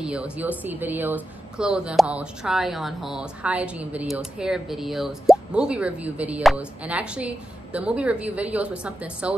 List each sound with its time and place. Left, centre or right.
0.0 s speech: centre